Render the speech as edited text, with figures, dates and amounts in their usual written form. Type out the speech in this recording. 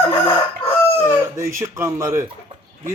Birbirine değişik kanları.